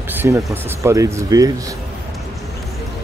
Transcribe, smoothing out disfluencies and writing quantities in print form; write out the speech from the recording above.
Piscina com essas paredes verdes.